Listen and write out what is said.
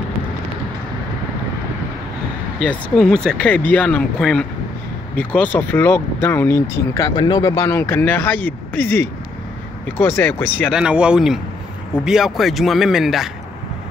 Yes, wohu sɛ kaa biara nam kwan mu because of lockdown nti. Nka ɛnnɛ wobɛba no, nka nnɛ ha yɛ busy because ɛyɛ Kwasiada na wo a wonim obiara kɔ adwuma Memenda.